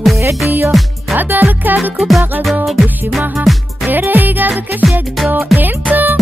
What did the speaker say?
Weedhiyo hadalkaad ku baqdo, bishimaha ereygaad ka sheegto intuu.